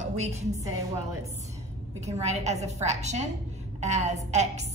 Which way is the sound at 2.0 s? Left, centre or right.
Centre.